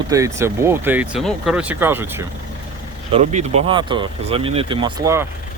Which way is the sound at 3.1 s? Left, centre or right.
Right.